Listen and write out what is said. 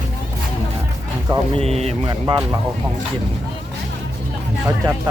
ก็มีเหมือนบ้านเราของกิน เขาจัด